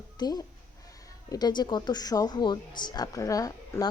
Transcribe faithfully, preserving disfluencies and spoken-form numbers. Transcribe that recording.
এটা যে কত সহজ আপনারা না।